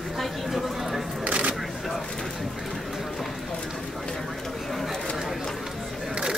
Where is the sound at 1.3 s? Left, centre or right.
Right.